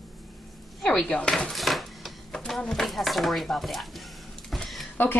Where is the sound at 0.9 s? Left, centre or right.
Centre.